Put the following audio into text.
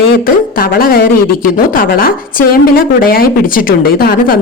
തവള കയറിയിരിക്കുന്നു. തവള ചേമ്പില കുടയായി പിടിച്ചിട്ടുണ്ട്. ഇതാണ്.